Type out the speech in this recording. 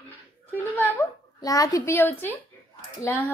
ଚୁନୁ ବାବୁ ଲା ଥିପି ଯାଉଛି ଲା।